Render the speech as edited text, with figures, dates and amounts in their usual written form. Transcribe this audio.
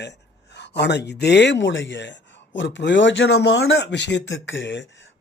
ஆனால் இதே மூளையை ஒரு பிரயோஜனமான விஷயத்துக்கு.